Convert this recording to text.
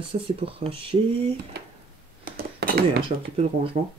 Ça, c'est pour Rocher. Attendez, hein, je fais un petit peu de rangement.